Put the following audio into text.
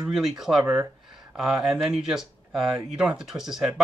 Really clever. And then you just, you don't have to twist his head.